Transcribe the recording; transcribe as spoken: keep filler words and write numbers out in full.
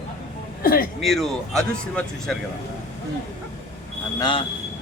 మీరు అదు సినిమా చూశారు కదా అన్నా?